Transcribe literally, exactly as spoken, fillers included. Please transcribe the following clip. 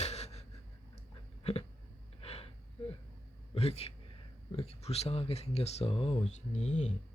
왜 이렇게, 왜 이렇게 불쌍하게 생겼어, 우진이?